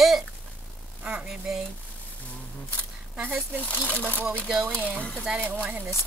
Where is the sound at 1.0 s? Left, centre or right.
Centre.